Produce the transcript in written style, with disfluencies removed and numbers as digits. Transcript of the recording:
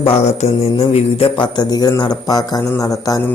ഭാഗത്തു നിന്ന് വിവിധ പദ്ധതികൾ നടപ്പാക്കാനും നടത്താനും.